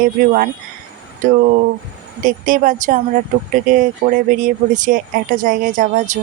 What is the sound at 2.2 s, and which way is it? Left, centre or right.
Speech, right.